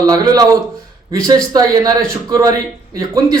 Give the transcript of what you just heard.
लागलेलो आहोत. विशेषतः येणाऱ्या शुक्रवारी 29.